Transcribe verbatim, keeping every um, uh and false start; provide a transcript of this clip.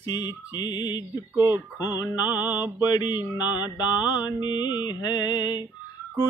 किसी चीज को खोना बड़ी नादानी है।